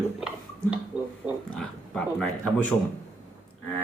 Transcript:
อ่ะปรับหน่อยท่านผู้ชม